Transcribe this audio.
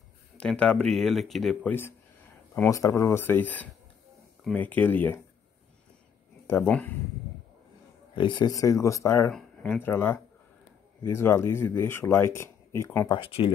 Vou tentar abrir ele aqui depois pra mostrar pra vocês como é que ele é. Tá bom? Aí se vocês gostaram, entra lá, visualize, deixa o like e compartilha.